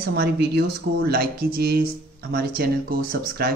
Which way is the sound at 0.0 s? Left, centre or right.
Right.